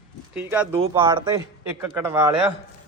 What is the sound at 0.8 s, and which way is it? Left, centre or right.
Speech, centre.